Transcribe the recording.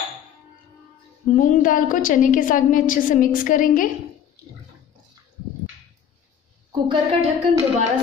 मूंग दाल को चने के साग में अच्छे से मिक्स करेंगे। कुकर का ढक्कन दोबारा।